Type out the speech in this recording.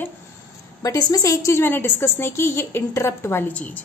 But इसमें से एक चीज मैंने डिस्कस नहीं की, ये इंटरप्ट वाली चीज।